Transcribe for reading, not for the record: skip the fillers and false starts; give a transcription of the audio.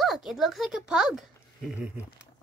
Look, it looks like a pug.